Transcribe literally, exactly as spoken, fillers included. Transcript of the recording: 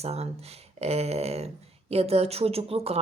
E, ya da çocukluk.